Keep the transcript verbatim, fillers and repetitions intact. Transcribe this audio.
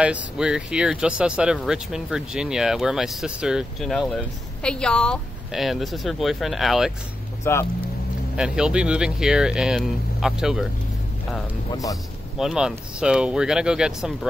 Guys, we're here just outside of Richmond, Virginia, where my sister Janelle lives. Hey, y'all. And this is her boyfriend, Alex. What's up? And he'll be moving here in October. Um, One month. One month. So we're gonna go get some brunch.